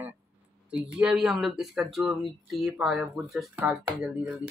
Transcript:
तो ये अभी हम लोग इसका जो अभी टेप आया वो जस्ट काटते हैं जल्दी जल्दी।